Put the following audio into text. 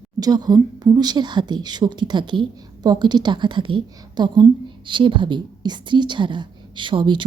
যখন পুরুষের হাতে শক্তি থাকে, পকেটে টাকা থাকে, তখন সে ভাবে স্ত্রী ছাড়া সবই।